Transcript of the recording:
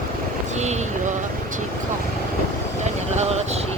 Ncig yuav ncig khoom rau niam laus los sis.